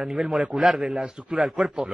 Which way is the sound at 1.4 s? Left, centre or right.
Centre.